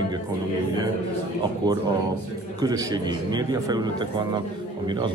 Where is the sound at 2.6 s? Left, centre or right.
Centre.